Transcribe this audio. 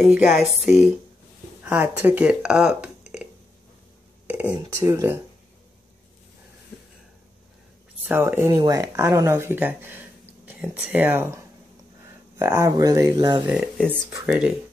And you guys see how I took it up into the, so anyway, I don't know if you guys can tell, but I really love it. It's pretty.